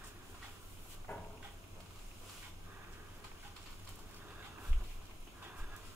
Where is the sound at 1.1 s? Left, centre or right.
Left.